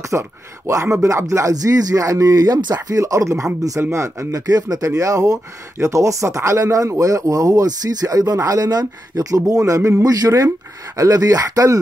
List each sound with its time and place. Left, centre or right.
0.0 s speech: right